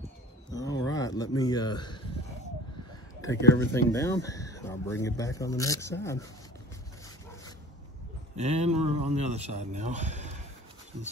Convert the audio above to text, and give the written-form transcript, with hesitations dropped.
All right, let me take everything down. I'll bring it back on the next side. And we're on the other side now.